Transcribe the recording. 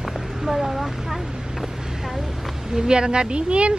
Melelahkan sekali. Ya, biar nggak dingin.